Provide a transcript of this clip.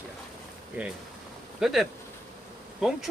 예. 근데 봉추.